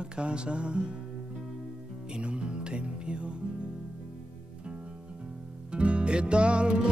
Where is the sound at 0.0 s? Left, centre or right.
Right.